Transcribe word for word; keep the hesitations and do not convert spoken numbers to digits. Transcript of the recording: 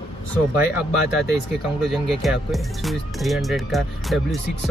सो, भाई अब बात आते हैं इसके कंक्लूजन के, क्या आपको x you three hundred का डब्ल्यू सिक्स।